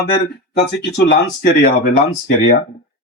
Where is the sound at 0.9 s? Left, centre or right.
Left.